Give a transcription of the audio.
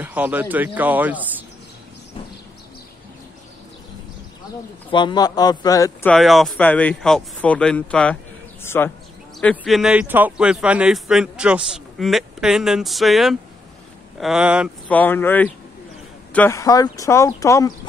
Holiday, guys. From what I've read, they are very helpful in there. So if you need help with anything, just nip in and see them. And finally, the Hotel Dump.